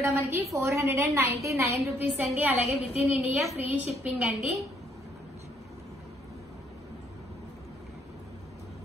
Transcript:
మనకి 499 రూపీస్ అండి. అలాగే with in India free shipping అండి.